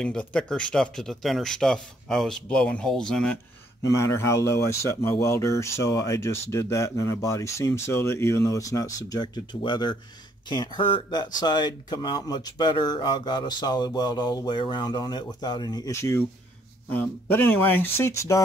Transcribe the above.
The thicker stuff to the thinner stuff, I was blowing holes in it no matter how low I set my welder. So I just did that, and then I body seam sealed it, even though it's not subjected to weather. Can't hurt. That side come out much better. I got a solid weld all the way around on it without any issue. But anyway, seat's done.